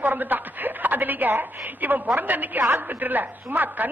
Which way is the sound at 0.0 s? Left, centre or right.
Right.